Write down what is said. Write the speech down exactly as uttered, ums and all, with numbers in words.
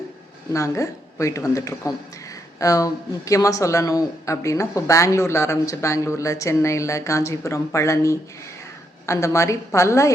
நாங்கள் போயிட்டு வந்துட்ருக்கோம். முக்கியமாக சொல்லணும் அப்படின்னா, இப்போ பெங்களூரில் ஆரம்பித்து பெங்களூரில், சென்னையில், காஞ்சிபுரம், பழனி, அந்த மாதிரி பல.